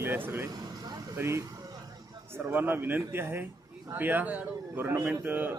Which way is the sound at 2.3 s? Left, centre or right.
Right.